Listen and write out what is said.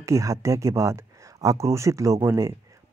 की हत्या के बाद आक्रोशित लोगों ने।